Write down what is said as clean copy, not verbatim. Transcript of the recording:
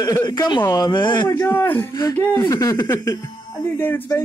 Come on, man. Oh my god, they're gay. I knew David Spade.